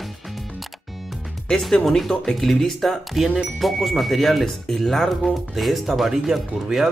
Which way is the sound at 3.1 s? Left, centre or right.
Centre.